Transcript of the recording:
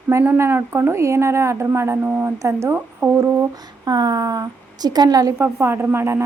ಮೆನುನ ನೋಡಿಕೊಂಡು ಏನಾರ ಆರ್ಡ್ರ್ ಮಾಡೋಣ ಅಂತಂದು ಅವರು chicken lollipop order ಮಾಡೋಣ.